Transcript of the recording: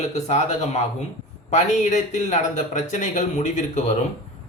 சாதகமாகும். பணியிடத்தில் நடந்த பிரச்சனைகள் முடிவிற்கு வரும்.